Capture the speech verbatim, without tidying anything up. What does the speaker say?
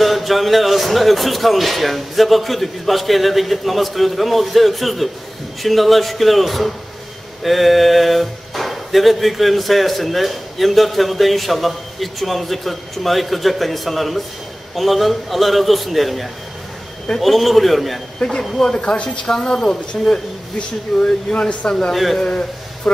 Camiler arasında öksüz kalmıştı yani. Bize bakıyorduk. Biz başka yerlerde gidip namaz kılıyorduk ama o bize öksüzdü. Şimdi Allah'a şükürler olsun. Ee, devlet büyüklerimiz sayesinde yirmi dört Temmuz'da inşallah ilk cumamızı, cumayı kılacaklar insanlarımız. Onlardan Allah razı olsun derim yani. Peki, olumlu buluyorum yani. Peki bu arada karşı çıkanlar da oldu. Şimdi bir şey Yunanistan'da, Evet.